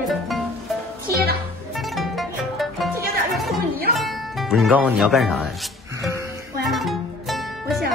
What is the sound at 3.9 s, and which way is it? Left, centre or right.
Speech, centre.